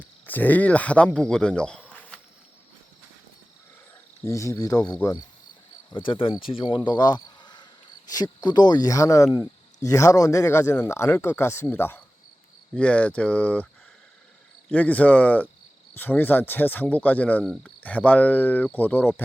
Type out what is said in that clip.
제일 하단부거든요. 22도 부근. 어쨌든 지중 온도가 19도 이하로 내려가지는 않을 것 같습니다. 위에 여기서 속리산 최상부까지는 해발 고도로.